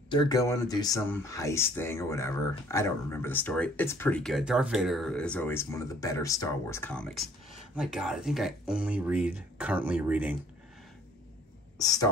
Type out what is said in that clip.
They're going to do some heist thing or whatever. I don't remember the story. It's pretty good. Darth Vader is always one of the better Star Wars comics. My God, I think I only currently reading Star